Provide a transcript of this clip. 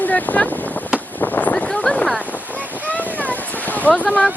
Döktün? Sıkıldın mı? O zaman.